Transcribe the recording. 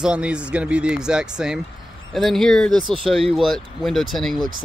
On these is going to be the exact same. And then here, this will show you what window tinting looks